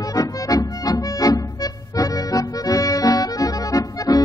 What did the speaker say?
(no speech)